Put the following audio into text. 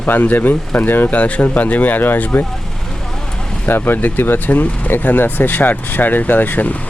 পাঞ্জাবির কালেকশন, পাঞ্জাবি আরও আসবে। তারপর দেখতে পাচ্ছেন এখানে আছে শার্টের কালেকশন।